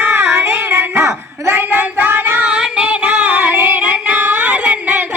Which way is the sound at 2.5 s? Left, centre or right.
Centre.